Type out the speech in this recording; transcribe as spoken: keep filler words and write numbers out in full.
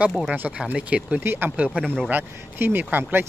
ก็โบราณสถานในเขตพื้นที่อำเภอพนมดงรักที่มีความใกล้